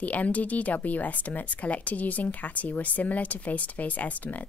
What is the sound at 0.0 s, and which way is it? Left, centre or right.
A woman's voice, left.